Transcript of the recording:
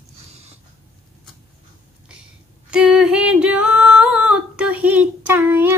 Tu hi dhup, tu hi chaya.